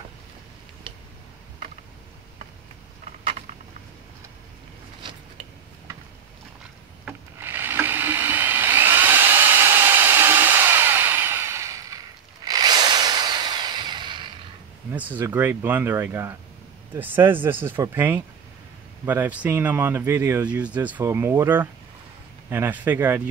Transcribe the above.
And this is a great blender I got. It says this is for paint, but I've seen them on the videos use this for mortar, and I figure I'd